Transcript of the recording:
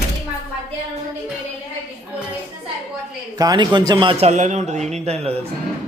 మాకు మధ్యాహ్నం నుండి వేడి కూలర్ వేసినా సరిపోవట్లేదు. కానీ కొంచెం మా చల్లనే ఉంటుంది ఈవినింగ్ టైంలో తెలుసా.